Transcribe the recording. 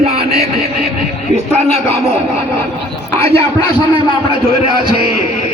અનેક વિસ્તારના ગામો આજે આપણા સમયમાં આપણે જોઈ રહ્યા છે.